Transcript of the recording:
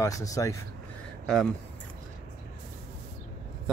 Nice and safe.